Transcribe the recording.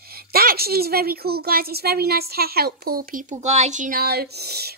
That actually is very cool, guys. It's very nice to help poor people, guys, you know.